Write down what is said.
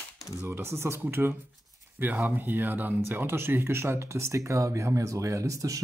So, das ist das Gute. Wir haben hier dann sehr unterschiedlich gestaltete Sticker. Wir haben hier so realistische.